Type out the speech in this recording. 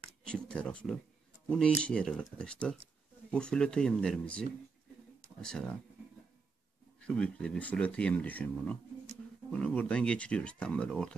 Çift taraflı. Bu ne işe yarar arkadaşlar? Bu fileto yemlerimizi mesela şu büyüklükte bir fileto yem düşün bunu. Bunu buradan geçiriyoruz. Tam böyle orta.